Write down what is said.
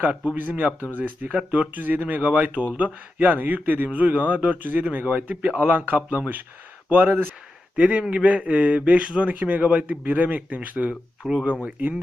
Kart, bu bizim yaptığımız SD kart 407 MB oldu. Yani yüklediğimiz uygulama 407 MB'lik bir alan kaplamış. Bu arada dediğim gibi 512 MB'lik bir RAM eklemişti programı.